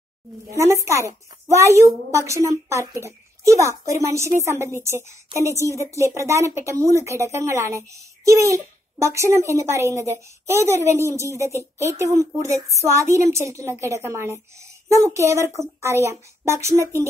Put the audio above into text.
നമസ്കാരം. വായു, ഭക്ഷണം, പാർപ്പിടം ഇവ ഒരു മനുഷ്യനെ സംബന്ധിച്ച് തന്റെ ജീവിതത്തിലെ പ്രധാനപ്പെട്ട മൂന്ന് ഘടകങ്ങളാണ്. ഇവയിൽ ഭക്ഷണം എന്ന് പറയുന്നത് ഏതൊരുവന്റെയും ജീവിതത്തിൽ ഏറ്റവും കൂടുതൽ സ്വാധീനം ചെലുത്തുന്ന ഘടകമാണ്. നമുക്കേവർക്കും അറിയാം ഭക്ഷണത്തിന്റെ.